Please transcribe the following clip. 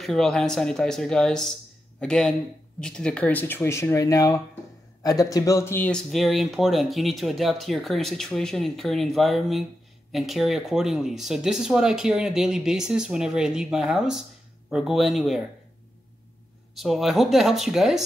Purell hand sanitizer, guys. Again, due to the current situation right now, adaptability is very important. You need to adapt to your current situation and current environment and carry accordingly. So this is what I carry on a daily basis whenever I leave my house or go anywhere. So I hope that helps you guys.